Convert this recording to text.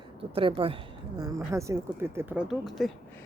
Тут треба в магазин купити продукти.